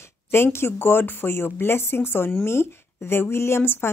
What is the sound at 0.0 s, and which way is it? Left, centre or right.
Speech, left.